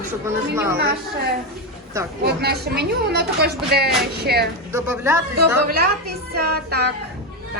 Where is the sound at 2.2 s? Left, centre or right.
Right.